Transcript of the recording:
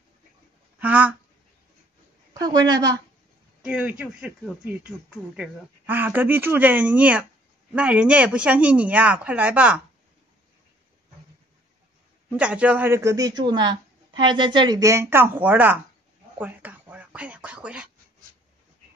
啊，快回来吧！这就是隔壁住这个。啊，隔壁住着你也，那人家也不相信你呀，快来吧！你咋知道他是隔壁住呢？他是在这里边干活的，过来干活的，快点，快回来！